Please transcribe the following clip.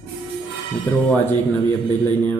મિત્રો, આજે એક નવી અપડેટ લઈને.